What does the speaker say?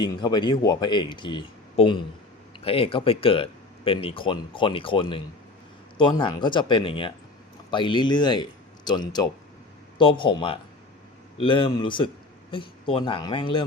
ยิงเข้าไปที่หัวพระเอกอีกที ปุ้ง พระเอกก็ไปเกิดเป็นอีกคนคนอีกคนหนึ่ง ตัวหนังก็จะเป็นอย่างเงี้ย ไปเรื่อยๆ จนจบ ตัวผมอะ เริ่มรู้สึกเฮ้ยตัวหนังแม่งเริ่ม